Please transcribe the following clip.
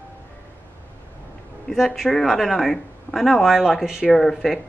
Is that true? I don't know. I know I like a sheerer effect.